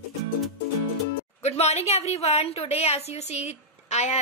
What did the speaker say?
Good morning everyone. Today, as you see, I